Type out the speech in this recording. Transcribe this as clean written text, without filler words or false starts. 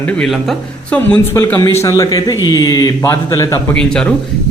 వీళ్ళంతా. So municipal కమిషనర్లకైతే ఈ బాధ్యతలు అయితే అప్పగించారు.